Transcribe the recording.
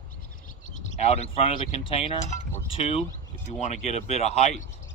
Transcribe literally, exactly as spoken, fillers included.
out in front of the container, or two if you want to get a bit of height.